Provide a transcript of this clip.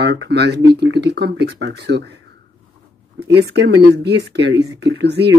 Part must be equal to the complex part. So a square minus b square is equal to 0.